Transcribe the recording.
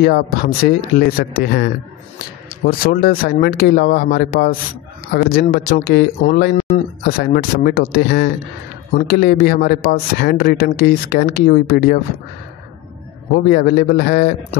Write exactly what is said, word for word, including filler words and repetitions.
आप हमसे ले सकते हैं। और सोल्ड असाइनमेंट के अलावा हमारे पास अगर जिन बच्चों के online assignment submit होते हैं उनके लिए भी हमारे पास हैंड रिटन की स्कैन की हुई P D F वो भी अवेलेबल है।